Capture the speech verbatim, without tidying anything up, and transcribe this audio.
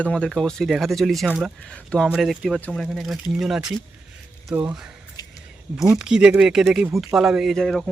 তোমাদেরকে অবশ্যই দেখাতে চলেছি আমরা। তো আমরা দেখতে পাচ্ছি আমরা এখানে এখানে তিনজন আছি। তো ভূত কি দেখবে, একে দেখেই ভূত পালাবে, এই যা এরকম।